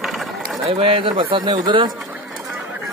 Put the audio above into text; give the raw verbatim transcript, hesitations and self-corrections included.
नहीं भैया, इधर बरसात नहीं, उधर।